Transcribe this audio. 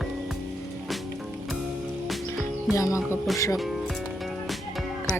জামা কাপড় সব।